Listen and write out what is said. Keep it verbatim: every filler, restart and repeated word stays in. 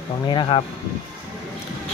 ตรงนี้นะครับ